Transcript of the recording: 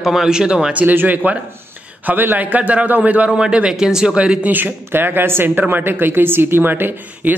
આપવામાં આવી છે, તો વાંચી લેજો એકવાર. હવે લાયકાત ધરાવતા ઉમેદવારો માટે વેકેન્સીઓ કઈ રીતની છે, કયા કયા સેન્ટર માટે, કઈ કઈ સિટી માટે, એ.